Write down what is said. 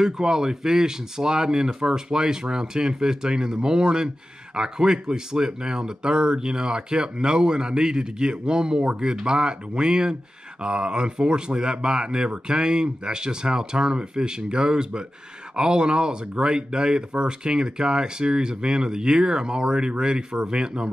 Two quality fish and sliding into first place around 10:15 in the morning. I quickly slipped down to third. You know, I kept knowing I needed to get one more good bite to win. Unfortunately, that bite never came. That's just how tournament fishing goes. But all in all, it was a great day at the first King of the Kayak Series event of the year. I'm already ready for event number